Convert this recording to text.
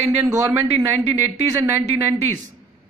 Indian government in 1980s and 1990s.